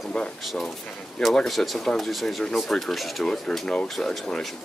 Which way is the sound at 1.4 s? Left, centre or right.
Centre.